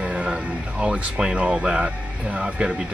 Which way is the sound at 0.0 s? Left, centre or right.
Right.